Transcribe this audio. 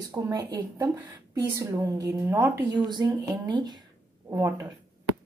इसको मैं एकदम पीस लूँगी, not using any water.